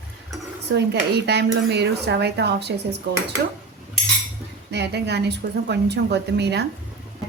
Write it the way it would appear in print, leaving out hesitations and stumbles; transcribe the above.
So ఇంకా ఈ టైంలో మీరు స్టవ్ అయితే ఆఫ్ చేసేసుకోవచ్చు. నేనైతే గార్నిష్ కోసం కొంచెం కొత్తిమీర.